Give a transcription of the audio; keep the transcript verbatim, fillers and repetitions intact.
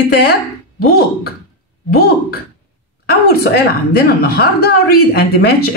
كتاب book، book. أول سؤال عندنا النهاردة read and match.